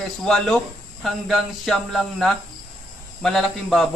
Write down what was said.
Guys, 8 hanggang 9 lang na malalaking baboy.